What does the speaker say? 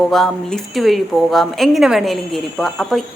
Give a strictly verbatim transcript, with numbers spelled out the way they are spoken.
പോകാം, ലിഫ്റ്റ് വഴി പോകാം, എങ്ങനെ വേണേലും കയറിപ്പോകാം. അപ്പോൾ.